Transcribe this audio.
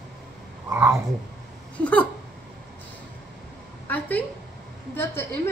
I think that the image.